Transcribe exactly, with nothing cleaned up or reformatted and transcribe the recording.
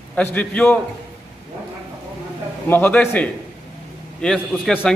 S D P O महोदय से ये उसके संग।